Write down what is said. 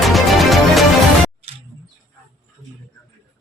(no speech)